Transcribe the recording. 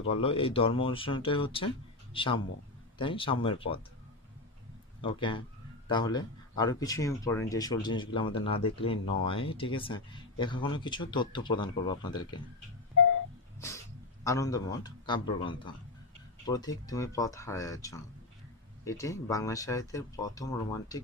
পারলো। এই ধর্ম অনুসরণটাই হচ্ছে সাম্য, তাই সাম্যের পথ। ওকে, তাহলে আরও কিছু ইম্পর্টেন্ট যে সকল জিনিসগুলো আমাদের না দেখলেই নয়, ঠিক আছে, এখনো কিছু তথ্য প্রদান করবো আপনাদেরকে। আনন্দমঠ কাব্যগ্রন্থ, পথিক তুমি পথ হারাইয়াছ, এটি বাংলা সাহিত্যের প্রথম রোমান্টিক।